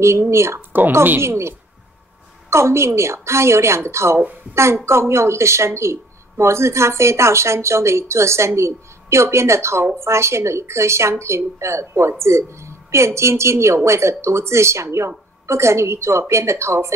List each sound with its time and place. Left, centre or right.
0.0 s speech: right
0.6 s speech: right
1.2 s a woman's voice: right
2.5 s speech: right